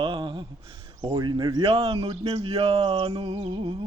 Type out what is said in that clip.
Ой, не в'януть, не в'януть.